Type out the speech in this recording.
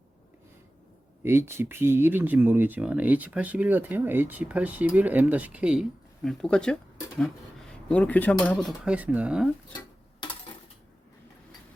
HB1인지 모르겠지만 H81 같아요. H81M-K 똑같죠? 이거로 교체 한번 해보도록 하겠습니다.